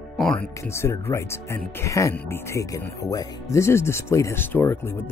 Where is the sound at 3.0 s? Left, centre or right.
Left.